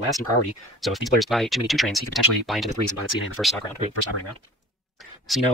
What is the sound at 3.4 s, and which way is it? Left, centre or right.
Speech, centre.